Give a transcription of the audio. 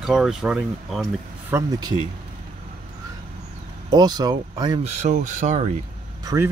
Car is running from the key. Also, I am so sorry.